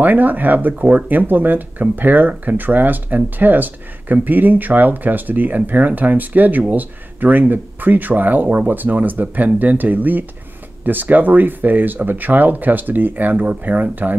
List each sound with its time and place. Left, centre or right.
0.0 s speech: right